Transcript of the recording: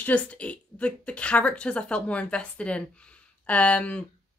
Just the characters I felt more invested in.